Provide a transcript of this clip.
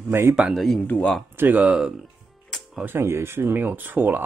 美版的硬度啊，这个好像也是没有错了。